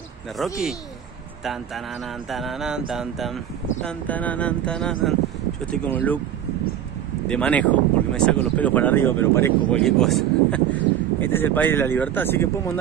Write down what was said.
¿De Rocky? Sí. Tan, tan, tan, tan, tan, tan, tan, tan, tan, tan. Yo estoy con un look de manejo, porque me saco los pelos para arriba, pero parezco cualquier cosa. Este es el país de la libertad, así que podemos andar.